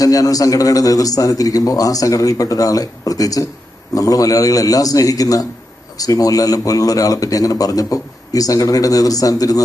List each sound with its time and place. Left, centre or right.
0.0 s a man's voice: left